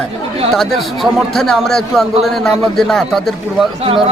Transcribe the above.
তাদের সমর্থনে আমরা একটু আন্দোলনে নামলাম যে না, তাদের।